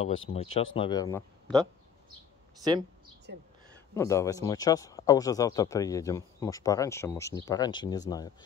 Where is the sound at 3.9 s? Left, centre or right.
Centre.